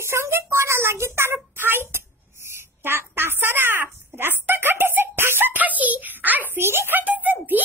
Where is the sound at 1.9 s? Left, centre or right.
Right.